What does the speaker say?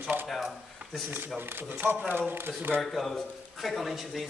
Top down. This is, at the top level, this is where it goes. Click on each of these.